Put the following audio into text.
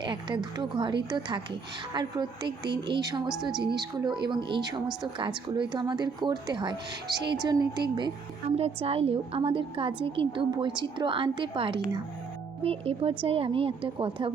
একটা দুটো ঘরই তো থাকে, আর প্রত্যেক দিন এই সমস্ত জিনিসগুলো এবং এই সমস্ত কাজগুলোই তো আমাদের করতে হয়। সেই জন্যে দেখবে আমরা চাইলেও আমাদের কাজে কিন্তু বৈচিত্র্য আনতে পারি না। তবে এ পর্যায়ে আমি একটা কথা।